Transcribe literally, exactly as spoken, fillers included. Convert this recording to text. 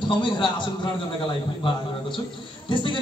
ठाउँमै गएर आसन ग्रहण गर्नका लागि पनि म आग्रह गर्छु। त्यस्तै गरी।